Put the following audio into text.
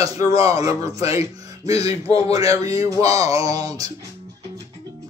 Restaurant, a buffet, music for whatever you want.